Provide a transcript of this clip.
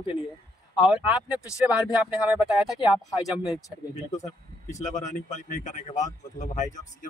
के लिए। और आपने पिछले बार भी आपने हमें बताया था कि आप हाई जंप में छट गए थे। बिल्कुल सर, पिछला बार रनिंग क्वालिफाई करने के बाद मतलब हाई जंप।